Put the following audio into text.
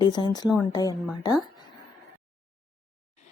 డిజైన్స్లో ఉంటాయి అన్నమాట.